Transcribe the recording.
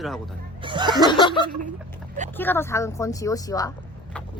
하고 다녀. 키가 더 작은 권지호 씨와.